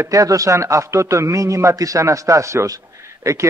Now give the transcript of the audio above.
Μετέδωσαν αυτό το μήνυμα της Αναστάσεως. Και